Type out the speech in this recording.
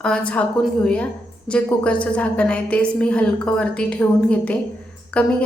झाकून घेऊया. जे कुकरचं झाकण आहे तेच मी हलकं वरती ठेवून घेते. कमी.